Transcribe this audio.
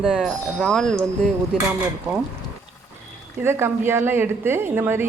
அந்த இறால் வந்து உதிராமல் இருக்கும். இதை கம்பியால் எடுத்து இந்த மாதிரி.